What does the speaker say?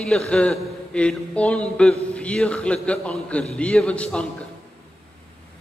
Veilige en onbeweeglike anker, lewensanker.